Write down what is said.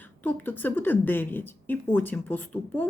Тобто це буде 9. І потім поступово.